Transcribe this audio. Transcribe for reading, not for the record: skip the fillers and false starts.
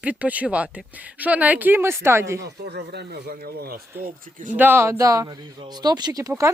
Відпочивати. Що, на якій ми стадії? У нас теж время зайняло на стовпчики, що стовпчики нарізали. Стовпчики поки.